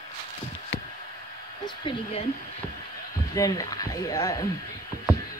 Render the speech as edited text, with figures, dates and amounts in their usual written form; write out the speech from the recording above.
That's pretty good. Then I.